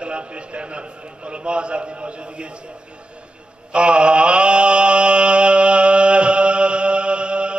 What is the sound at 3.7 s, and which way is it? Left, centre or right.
Mantra, right.